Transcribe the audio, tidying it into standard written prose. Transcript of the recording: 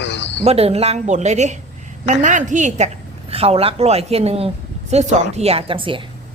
บ่เดินล่างบนเลยเด้ นานๆ ที่จะเข้าหลักร้อยเที่ยหนึ่ง ซื้อสองเที่ยจังเสีย